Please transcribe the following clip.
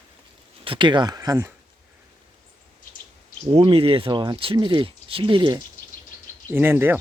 두께가 한 5mm에서 한 7mm, 10mm 이내인데요.